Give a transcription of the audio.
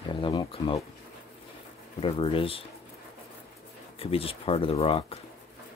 Yeah, that won't come out. Whatever it is. Could be just part of the rock.